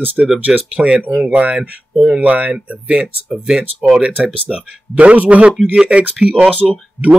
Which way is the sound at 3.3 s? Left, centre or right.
Centre.